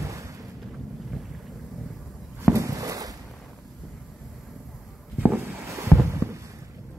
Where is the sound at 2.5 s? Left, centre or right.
Right.